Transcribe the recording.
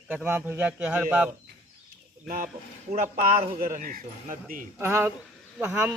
कतवा भैया के हर बाप ना पूरा पार हो गए रहनी सो नदी। हाँ, हम।